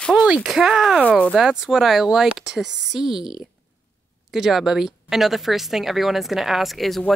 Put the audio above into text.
Holy cow, that's what I like to see. Good job, Bubby. I know the first thing everyone is gonna ask is what